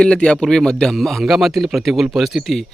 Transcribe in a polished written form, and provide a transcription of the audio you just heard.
जिल्ह्यात यापूर्वी मध्य हंगामातील प्रतिकूल परिस्थिती.